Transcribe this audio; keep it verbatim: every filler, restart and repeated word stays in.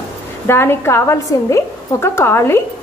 దానికి కావాల్సింది ఒక ఖాళీ.